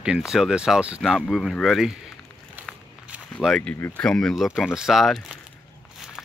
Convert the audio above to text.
You can tell this house is not moving ready. Like if you come and look on the side,